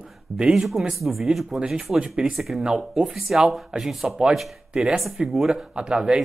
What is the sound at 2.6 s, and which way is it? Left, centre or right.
Speech, centre.